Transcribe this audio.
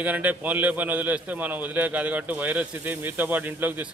ఎందుకంటే ఫోన్లే పని వదిలేస్తే మనం వదిలే కాదు కాబట్టి వైరస్ ఇది మీతో పాటు ఇంట్లోకి.